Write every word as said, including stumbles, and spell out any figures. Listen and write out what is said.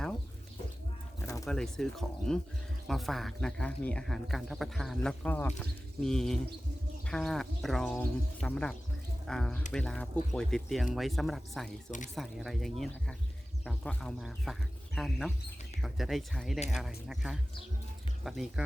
ว เราก็เลยซื้อของมาฝากนะคะ มีอาหารการรับประทานแล้วก็มี ผ้ารองสำหรับอ่าเวลาผู้ป่วยติดเตียงไว้สำหรับใส่สวมใส่อะไรอย่างนี้นะคะ เราก็เอามาฝากท่านเนาะเขาจะได้ใช้ได้อะไรนะคะ ตอนนี้ก็